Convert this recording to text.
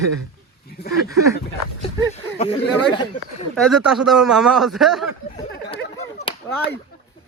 এই যে তার সাথে আমার মামা আছে। ভাই।